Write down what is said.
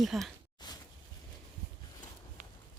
นี่ค่ะ